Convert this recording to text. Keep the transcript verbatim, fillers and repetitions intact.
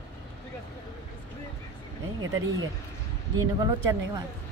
Đấy, người ta đi kìa. Đi nó có lốt chân đấy các bạn.